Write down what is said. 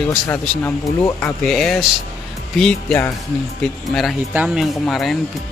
160 ABS Beat ya, nih Beat merah hitam yang kemarin Beat.